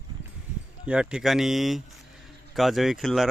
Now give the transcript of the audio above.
या ठिकाणी काजळी खिल्लार.